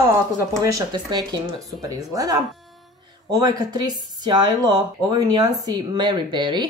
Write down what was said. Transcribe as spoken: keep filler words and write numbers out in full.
Ako ga pomiješate s nekim, super izgleda. Ovo je Catrice sjajilo, ovo je u nijansi Mary Berry.